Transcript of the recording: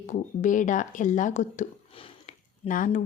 ಬೇಡ ಎಲ್ಲ ಗೊತ್ತು. ನಾನು.